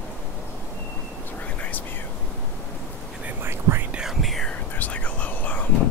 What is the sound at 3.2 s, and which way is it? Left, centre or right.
Whispering, centre.